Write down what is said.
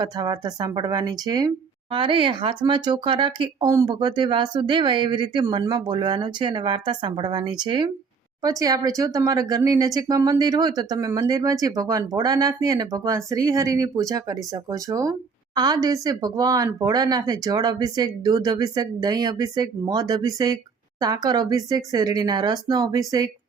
કથા વાર્તા સાંભળવાની છે. મારે હાથમાં ચોખા રાખી ઓમ ભગવતે વાસુદેવાય એવી રીતે મનમાં બોલવાનું છે અને વાર્તા સાંભળવાની છે. પછી આપણે જો તમારા ઘરની નજીકમાં મંદિર હોય તો તમે મંદિરમાં જઈ ભગવાન ભોળાનાથની અને ભગવાન શ્રીહરિની પૂજા કરી શકો છો. આ દિવસે ભગવાન ભોળાનાથને જળ અભિષેક, દૂધ અભિષેક, દહીં અભિષેક, મધ અભિષેક, સાકર અભિષેક, શેરડીના રસનો અભિષેક.